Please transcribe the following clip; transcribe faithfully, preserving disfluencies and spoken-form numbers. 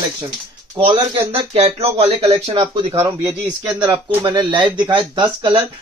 Collection collar के अंदर catalogue वाले कलेक्शन आपको दिखा रहा हूँ भैया जी। इसके अंदर आपको मैंने लाइव दिखाए दस कलर।